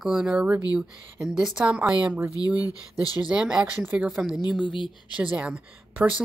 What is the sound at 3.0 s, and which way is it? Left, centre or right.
Speech, left.